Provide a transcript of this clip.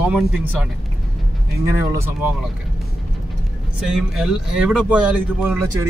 Common things ആണ് ഇങ്ങനെയുള്ള സംഭവങ്ങളൊക്കെ. സെയിം എവിടെ പോയാലും ഇതുപോലുള്ള ചെറിയ.